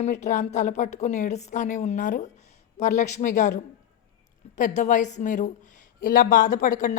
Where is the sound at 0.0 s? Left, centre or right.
Left.